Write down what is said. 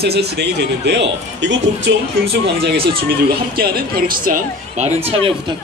에서 진행이 되는데요. 이곳 복정 분수광장에서 주민들과 함께하는 벼룩시장 많은 참여 부탁.